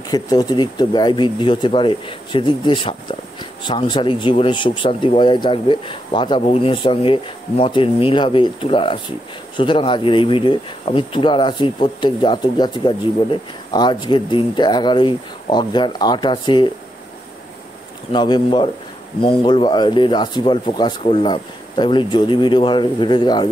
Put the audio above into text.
ক্ষেত্রে অতিরিক্ত ব্যয় বৃদ্ধি হতে পারে, সেদিক দিয়ে সাবধান। সাংসারিক জীবনের সুখ শান্তি বজায় থাকবে। ভাতা ভগ্নীর সঙ্গে মতের মিল হবে তুলা রাশি। সুতরাং আজকের এই ভিডিও আমি তুলা রাশির প্রত্যেক জাতক জাতিকার জীবনে আজকের দিনটা 11ই অঘ্রাণ 28শে নভেম্বর মঙ্গলবারের রাশিফল প্রকাশ করলাম। তাই বলি যদি ভিডিও ভালো লাগে ভিডিও থেকে।